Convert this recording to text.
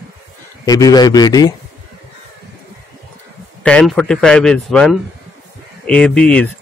AB by BD. Tan 45 is 1, AB is